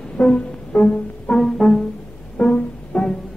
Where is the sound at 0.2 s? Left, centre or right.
Left.